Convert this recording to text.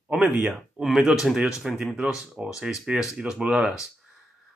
O medía 1 metro 88 centímetros o 6 pies y 2 pulgadas.